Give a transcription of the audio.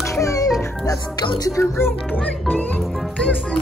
Okay, let's go to the room, Porky. This is